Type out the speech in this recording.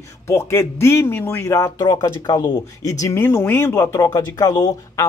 Porque diminuirá a troca de calor. E diminuindo a troca de calor, a